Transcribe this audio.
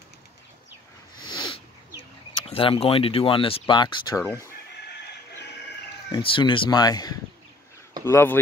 That I'm going to do on this box turtle. And soon as my lovely